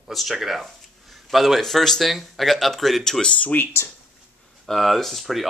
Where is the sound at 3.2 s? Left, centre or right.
Left.